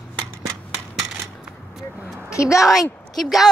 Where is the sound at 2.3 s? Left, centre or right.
Left.